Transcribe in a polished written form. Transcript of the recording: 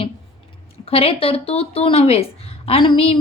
खरे तर तू तू नव्हेस अन मी.